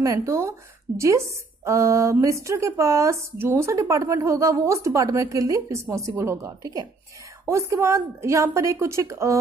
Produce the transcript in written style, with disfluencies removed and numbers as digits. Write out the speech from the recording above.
तो जिस मिनिस्टर के पास जो सा डिपार्टमेंट होगा वो उस डिपार्टमेंट के लिए रिस्पॉन्सिबल होगा, ठीक है। और उसके बाद यहाँ पर एक कुछ एक